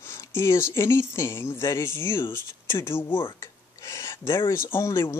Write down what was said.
Is anything that is used to do work. There is only